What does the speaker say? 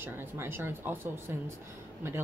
Insurance. My insurance also sends Medela.